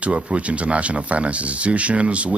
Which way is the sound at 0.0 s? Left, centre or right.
Right.